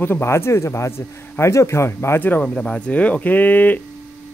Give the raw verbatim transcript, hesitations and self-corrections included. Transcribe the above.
보통 마즈죠, 마즈. 알죠? 별. 마즈라고 합니다. 마즈. 오케이.